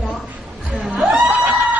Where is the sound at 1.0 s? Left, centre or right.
Centre.